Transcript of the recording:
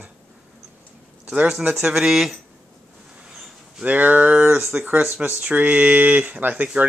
So there's the nativity. There's the Christmas tree, and I think you already